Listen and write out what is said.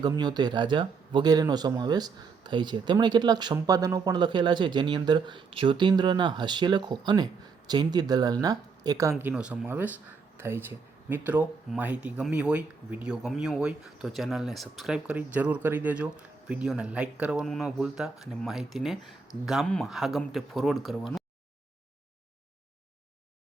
ગમ્યો તે રાજા વગેરેનો સમાવેશ થાય છે. તેમણે કેટલાક સંપાદનો પણ લખેલા છે, જેની અંદર જ્યોતિન્દ્રના હાસ્યલેખો અને જયંતિ દલાલના એકાંકીનો સમાવેશ થાય છે. મિત્રો, માહિતી ગમી હોય, વિડીયો ગમ્યો હોય તો ચેનલને સબસ્ક્રાઈબ જરૂર કરી દેજો, વિડીયોને લાઇક કરવાનું ન ભૂલતા અને માહિતીને ગામમાં હાગમટે ફોરવર્ડ કરવાનું.